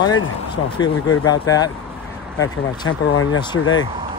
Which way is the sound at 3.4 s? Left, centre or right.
Centre.